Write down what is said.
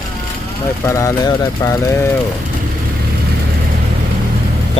ได้ปลาร้าแล้วได้ปลาแล้ว